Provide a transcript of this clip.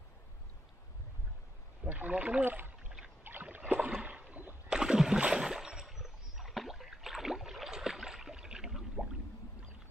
Like I'm walking up.